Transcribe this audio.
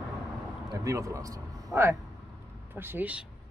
Daar heeft niemand er last van. Nee, precies.